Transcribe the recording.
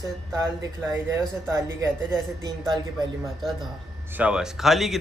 ताल दिखलाई जाए उसे ताली कहते हैं, जैसे तीन ताल की पहली मात्रा धा। शाबाश। खाली।